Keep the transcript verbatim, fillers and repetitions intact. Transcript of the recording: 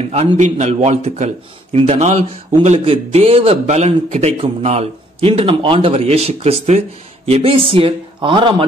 அன்பின் நல்வாழ்த்துக்கள். இந்த நாள் உங்களுக்கு தேவ பலன் கிடைக்கும் நாள். இன்று நம் ஆண்டவர் இயேசு கிறிஸ்து எபேசியர் ஆறாம்.